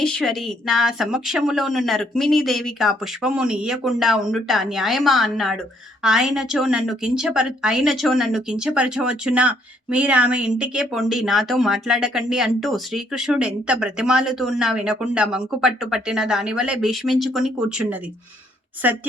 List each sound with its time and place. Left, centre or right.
0.0 s a woman's voice: centre